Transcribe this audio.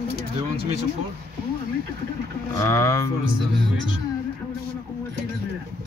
Do you want me to call? For a sandwich.